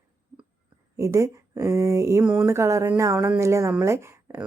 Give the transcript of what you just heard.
ഇത് ഈ മൂന്ന് കളർ തന്നെ ആവണമെന്നില്ല. നമ്മൾ.